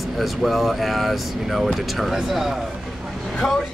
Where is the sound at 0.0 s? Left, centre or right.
Centre.